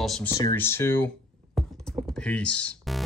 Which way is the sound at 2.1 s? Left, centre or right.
Centre.